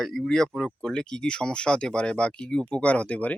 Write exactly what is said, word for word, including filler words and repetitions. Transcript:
Urea প্রয়োগ করলে কী কী সমস্যা হতে পারে বা কী কী উপকার হতে পারে।